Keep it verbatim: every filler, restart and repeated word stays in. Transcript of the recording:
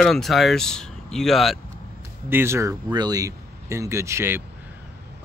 On the tires, you got, these are really in good shape.